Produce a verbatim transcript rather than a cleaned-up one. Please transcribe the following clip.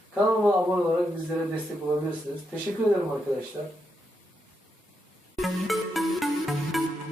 Kanalıma abone olarak bizlere destek olabilirsiniz. Teşekkür ederim arkadaşlar.